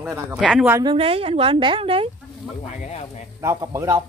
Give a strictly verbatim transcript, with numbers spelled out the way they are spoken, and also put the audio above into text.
Thì anh quần luôn đi, anh quần anh bé luôn đi. Bự ngoài kìa thấy không nè. Đâu cặp bự đâu?